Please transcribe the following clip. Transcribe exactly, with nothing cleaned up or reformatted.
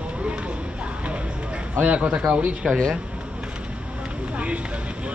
Ale jako taka uliczka, nie?